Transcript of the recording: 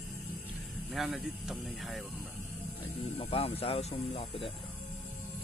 ꯃꯌꯥꯝꯅꯗꯤ ꯇꯝꯅꯩ ꯍꯥꯏꯌꯦꯕ, ꯈꯪꯕ꯭ꯔꯥ? ꯍꯥꯏꯗꯤ ꯃꯄꯥ ꯃꯆꯥꯒ ꯁꯨꯝ ꯂꯥꯛꯄꯗ꯫